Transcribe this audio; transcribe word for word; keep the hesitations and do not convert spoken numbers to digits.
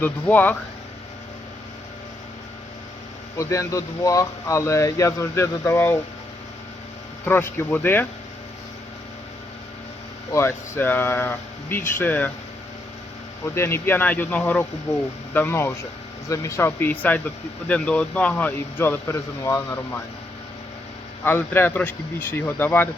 До двох. Один до двох, але я завжди додавав трошки води. Ось, е, більше один, і я навіть одного року був давно вже. Замішав п'ятдесят до один до одного, і бджоли перезимували нормально. Але треба трошки більше його давати.